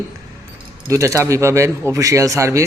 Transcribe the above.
দুইটা চাবি পাবেন, অফিসিয়াল সার্ভিস।